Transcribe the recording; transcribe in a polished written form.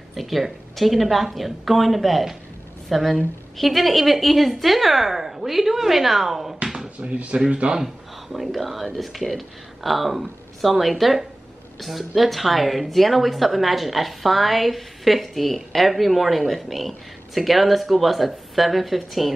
It's like you're taking a bath, you're going to bed. 7. He didn't even eat his dinner. What are you doing right now? That's what he said he was done. Oh my God, this kid. So I'm like, they're tired. Ziana wakes up, imagine, at 5:50 every morning with me to get on the school bus at 7:15.